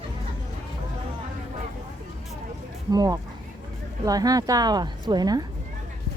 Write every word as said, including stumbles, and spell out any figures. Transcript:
หมวก ร้อยห้าเก้าอ่ะ สวยนะ